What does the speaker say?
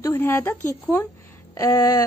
الدهن هذا كيكون.